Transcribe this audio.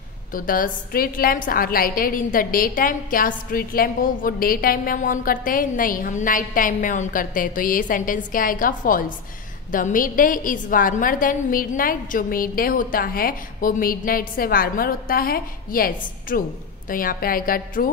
तो the street lamps are lighted in the day time. क्या street lamp हो वो डे टाइम में हम ऑन करते हैं? नहीं, हम नाइट टाइम में ऑन करते हैं। तो ये सेंटेंस क्या आएगा? False. The mid day is warmer than midnight. जो मिड डे होता है वो मिड नाइट से वार्मर होता है। Yes, true. तो यहाँ पे आएगा ट्रू।